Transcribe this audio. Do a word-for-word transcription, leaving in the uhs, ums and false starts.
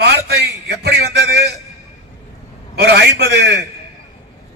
வார்த்தை எப்படி வந்தது? ஒரு ஐம்பது.